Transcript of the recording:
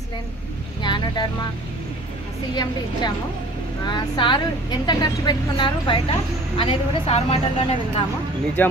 Ganoderma CMD ఇచ్చాము. Sir ఎంత ఖర్చు పెట్టుకున్నారు బయట అనేది కూడా సార్ మాటల్లోనే విందాము.